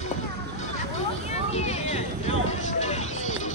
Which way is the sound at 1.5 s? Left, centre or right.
Left.